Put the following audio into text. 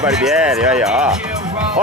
Barbieri, aí, ó.